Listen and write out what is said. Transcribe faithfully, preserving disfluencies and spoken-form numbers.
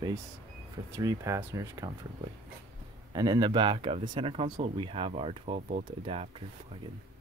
Space for three passengers comfortably. And in the back of the center console, we have our twelve volt adapter plug-in.